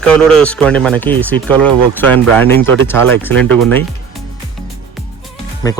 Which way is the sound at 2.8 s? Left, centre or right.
Centre.